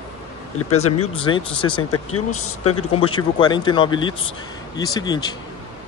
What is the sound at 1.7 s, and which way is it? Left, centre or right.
Speech, left.